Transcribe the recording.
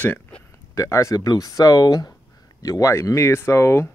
The icy blue sole, your white midsole.